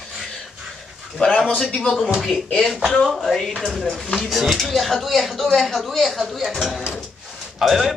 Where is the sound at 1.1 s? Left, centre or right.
Left.